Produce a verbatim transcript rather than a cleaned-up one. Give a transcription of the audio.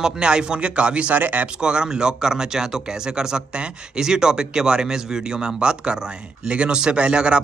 हम अपने आईफोन के काफ़ी सारे ऐप्स को अगर हम लॉक करना चाहें तो कैसे कर सकते हैं, इसी टॉपिक के बारे में इस वीडियो में हम बात कर रहे हैं। लेकिन उससे पहले अगर आप।